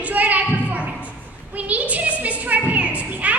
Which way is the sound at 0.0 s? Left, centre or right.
Right.